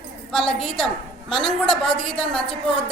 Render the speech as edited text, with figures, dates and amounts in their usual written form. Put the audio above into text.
వాళ్ళ గీతం మనం కూడా భౌతిక గీతం మర్చిపోవద్దు.